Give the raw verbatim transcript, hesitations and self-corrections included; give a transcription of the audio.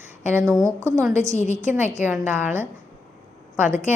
എന്നെ നോക്കുന്നുണ്ട്, ചിരിക്കുന്നൊക്കെയുണ്ട് ആൾ. പതുക്കെ.